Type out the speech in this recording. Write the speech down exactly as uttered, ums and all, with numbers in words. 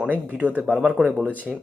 অনেক ভিডিওতে বারবার করে বলেছি।